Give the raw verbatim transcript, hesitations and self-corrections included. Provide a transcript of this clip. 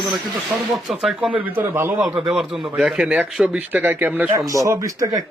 কিন্তু সর্বোচ্চ চাই কমের ভিতরে ভালো মালটা দেওয়ার জন্য ভাই। দেখেন একশো বিশ টাকায় কেমনে সম্ভব? একশো বিশ টাকায়।